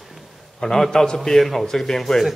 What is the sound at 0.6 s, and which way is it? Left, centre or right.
A man's voice, centre.